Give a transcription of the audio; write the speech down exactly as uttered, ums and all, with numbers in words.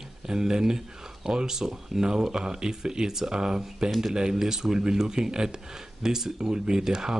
And then also now uh, if it's a bend like this, we'll be looking at this will be the hub.